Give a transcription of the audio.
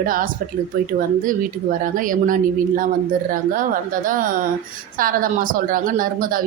ஹாஸ்பிட்டலுக்கு போயிட்டு வந்து வீட்டுக்கு வராங்க. யமுனா நிவின்லாம் வந்துடுறாங்க. வந்ததும் சாரதாம்மா சொல்கிறாங்க, நர்மதா.